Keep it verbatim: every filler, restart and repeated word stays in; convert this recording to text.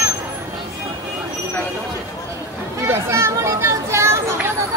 一百三十八。豆浆。